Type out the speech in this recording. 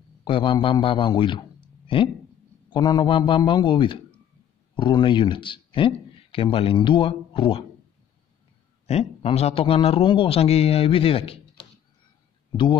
Koya vababa vaqo i liu. E? Ko nona vababa qo vica? Rua na units. E? Ke bale dua, rua. E? Nona sa toka ga na rua qo, sa qai vica i cake? Dua.